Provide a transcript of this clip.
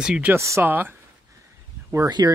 As you just saw, we're here